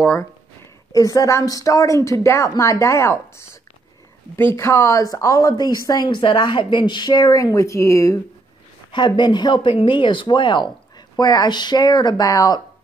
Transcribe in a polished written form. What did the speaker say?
Is that I'm starting to doubt my doubts, because all of these things that I have been sharing with you have been helping me as well, where I shared about